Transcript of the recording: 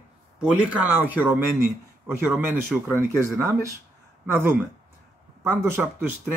Πολύ καλά οχυρωμένες οι ουκρανικές δυνάμεις. Να δούμε. Πάντως από τις